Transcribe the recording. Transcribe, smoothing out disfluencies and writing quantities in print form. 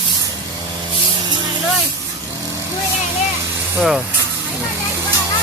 เมื่อยเลย เมื่อยแน่เลย เออ